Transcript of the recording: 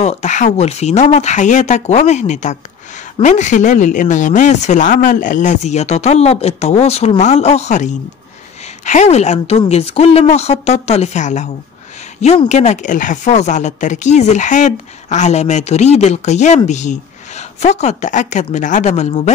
تحول في نمط حياتك ومهنتك من خلال الانغماس في العمل الذي يتطلب التواصل مع الآخرين. حاول أن تنجز كل ما خططت لفعله. يمكنك الحفاظ على التركيز الحاد على ما تريد القيام به، فقط تأكد من عدم المبالغة.